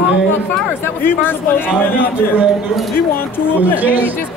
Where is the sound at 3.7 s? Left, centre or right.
Right.